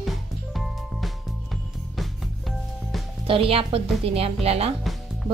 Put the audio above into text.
तर या पद्धतीने आपल्याला.